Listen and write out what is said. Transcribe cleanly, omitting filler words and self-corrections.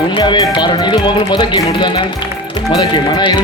உண்மையாகவே பாராட்டு. இது உங்களுக்கு மொதல் கேம் தானே? மொதல் கேம். ஆனால்.